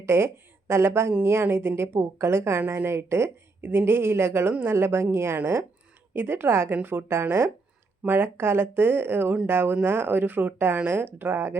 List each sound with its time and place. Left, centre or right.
0.0 s a woman's voice: right